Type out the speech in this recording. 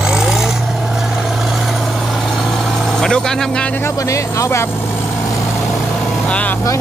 มาดูการทำงานกันครับวันนี้เอาแบบ เคย